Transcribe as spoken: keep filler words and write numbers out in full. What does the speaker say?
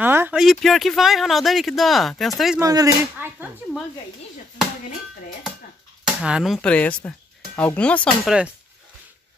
Ah, e pior que vai, Ronaldo, ali que dó. Tem as três mangas ali. Ai, tanto de manga aí, gente. Essa manga nem presta. Ah, não presta. Alguma só não presta.